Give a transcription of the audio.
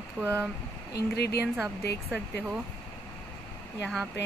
Ingredients आप देख सकते हो यहाँ पे।